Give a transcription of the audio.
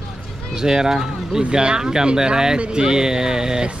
Cos'era? I gamberetti e